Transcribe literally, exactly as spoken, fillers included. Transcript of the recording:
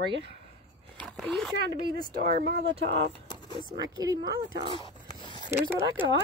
You? Are you trying to be the star, Molotov? This is my kitty Molotov. Here's what I got.